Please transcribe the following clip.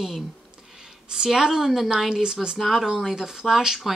Seattle in the 90s was not only the flashpoint